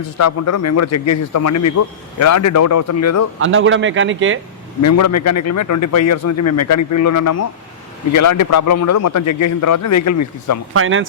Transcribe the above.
Staff ఉంటారు, మేము కూడా చెక్ చేసి ఇస్తామండి. మీకు ఎలాంటి డౌట్ అవసరం లేదు. అన్న కూడా మెకానికే. మేము కూడా మెకానిక్లమే. 25 ఇయర్స్ నుంచి మేము మెకానిక్ ఫీల్డ్లోనే ఉన్నాము. మీకు ఎలాంటి ప్రాబ్లం ఉండదు. మొత్తం చెక్ చేసిన తర్వాత వెహికల్ మీకు ఇస్తాము. ఫైనాన్స్.